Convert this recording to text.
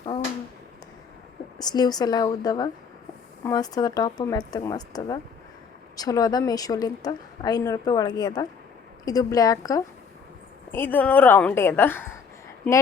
Sleeves ಎಲ್ಲ ಉದ್ದವ, ಮಸ್ತ್ ಅದ ಟಾಪು, ಮೆತ್ತಗೆ ಮಸ್ತ್ ಅದ, ಚಲೋ ಅದ. ಮೀಶೋಲಿಂತ 500 ರೂಪಾಯಿ ಒಳಗೆ ಅದ. ಇದು ಬ್ಲ್ಯಾಕ್, ಇದು ರೌಂಡೇ ಅದ.